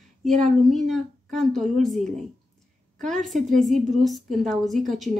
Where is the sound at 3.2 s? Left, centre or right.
Centre.